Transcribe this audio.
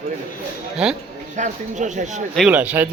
হ্যাঁ, 350। এগুলা 350।